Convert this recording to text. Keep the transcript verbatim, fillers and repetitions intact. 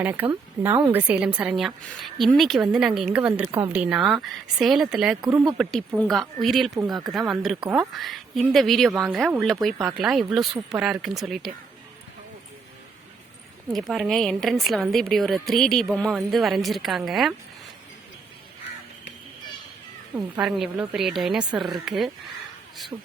வணக்கம், நான் உங்கள் சேலம் சரண்யா. இன்னைக்கு வந்து நாங்கள் எங்கே வந்திருக்கோம் அப்படின்னா, சேலத்தில் குரும்பப்பட்டி பூங்கா, உயிரியல் பூங்காவுக்கு தான் வந்திருக்கோம். இந்த வீடியோ வாங்க உள்ளே போய் பார்க்கலாம், எவ்வளோ சூப்பராக இருக்குன்னு சொல்லிட்டு. இங்கே பாருங்கள், என்ட்ரன்ஸில் வந்து இப்படி ஒரு த்ரீ டி பொம்மை வந்து வரைஞ்சிருக்காங்க. இங்க பாருங்க, எவ்வளோ பெரிய டைனோசர் இருக்குது.